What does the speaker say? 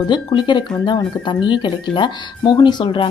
குளிக்கிறதுக்கு வந்து அவனுக்கு தண்ணியே கிடைக்கல. மோகினி சொல்கிறாங்க.